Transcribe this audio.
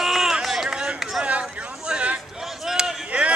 You're on track. You're on track. Yeah.